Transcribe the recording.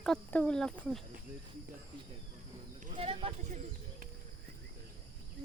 কতগুলো ফুল।